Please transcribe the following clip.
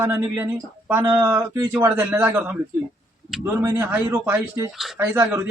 पानं निघली आणि पानं केळीची वाढ झाली नाही, जागेवर थांबली केळी. 2 महिने हाही रोप, हाही स्टेज, हाही जागेवर होती.